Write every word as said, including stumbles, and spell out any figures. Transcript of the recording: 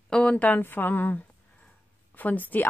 Und dann vom, von die